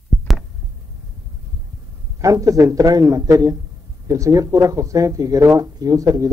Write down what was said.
Antes de entrar en materia, el señor cura José Figueroa y un servidor.